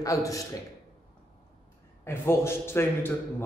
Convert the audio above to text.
Uit te strekken. En vervolgens 2 minuten.